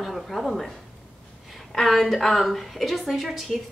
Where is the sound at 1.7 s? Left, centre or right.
Centre.